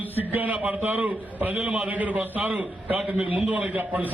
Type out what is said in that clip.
సిగ్గైనా పడతారు, ప్రజలు మా దగ్గరకు వస్తారు. కాబట్టి మీరు ముందు వాళ్ళకి చెప్పండి.